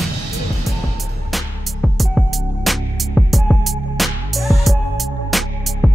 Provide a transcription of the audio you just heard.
(no speech)